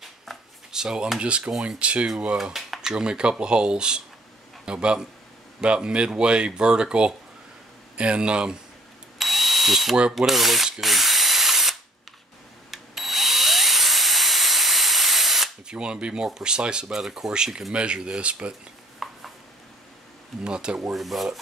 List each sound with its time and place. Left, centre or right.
0.7 s a sound: centre
1.2 s speech: right
2.5 s a sound: centre
2.9 s speech: centre
9.2 s drill: centre
12.7 s drill: centre
15.6 s speech: centre
16.8 s speech: centre; by 18.5 s right
19.0 s a sound: centre
20.4 s speech: centre
20.9 s speech: centre